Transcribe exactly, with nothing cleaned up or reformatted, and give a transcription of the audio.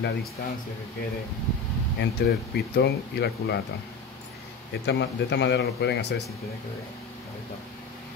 La distancia que quede entre el pistón y la culata. Esta, de esta manera lo pueden hacer sin tener que ver.